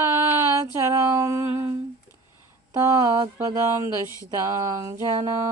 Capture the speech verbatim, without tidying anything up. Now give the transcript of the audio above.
চরাচরম তৎপদং দর্শিতং যেন।